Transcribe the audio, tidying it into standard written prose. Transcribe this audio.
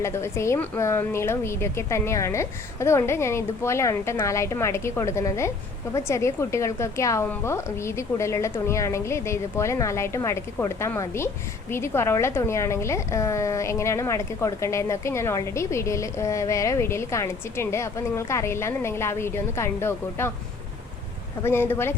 Same നീളവും വീതിയൊക്കെ തന്നെയാണ്. അതുകൊണ്ട് ഞാൻ ഇതുപോലെയാണ് കേട്ടോ നാലായിട്ട് മടക്കി കൊടുക്കുന്നത്. അപ്പോൾ ചെറിയ കുട്ടികൾക്കൊക്കെ ആവുമ്പോൾ വീതി കൂടുതലുള്ള തുണിയാണെങ്കിൽ ഇതുപോലെ നാലായിട്ട് മടക്കി കൊടുത്താൽ മതി. വീതി കുറവുള്ള തുണിയാണെങ്കിൽ എങ്ങനെയാണ് മടക്കി കൊടുക്കേണ്ടതെന്നൊക്കെ ഞാൻ ഓൾറെഡി വേറെ വീഡിയോയിൽ കാണിച്ചിട്ടുണ്ട്. അപ്പോൾ നിങ്ങൾക്ക് അറിയില്ല എന്നുണ്ടെങ്കിൽ ആ വീഡിയോ ഒന്ന് കണ്ടു നോക്കൂ കേട്ടോ. അപ്പോൾ ഞാൻ ഇതുപോലെ